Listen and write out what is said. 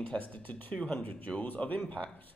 Tested to 200 joules of impact.